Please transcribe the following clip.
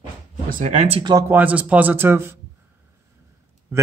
I say anti-clockwise is positive.